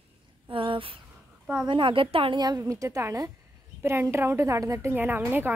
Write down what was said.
അപ്പോൾ അവൻ അകത്താണ്, ഞാൻ മുറ്റത്താണ്. ഇപ്പോൾ 2 റൗണ്ട് നടന്നിട്ട് ഞാൻ അവനെ.